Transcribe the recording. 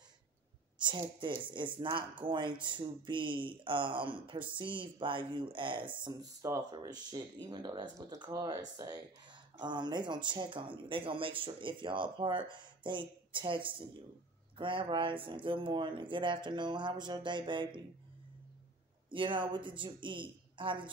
Check this. It's not going to be perceived by you as some stalkerish shit, even though that's what the cards say. They going to check on you. They going to make sure if y'all apart, they texting you. Grand Rising, good morning, good afternoon. How was your day, baby? You know, what did you eat? How did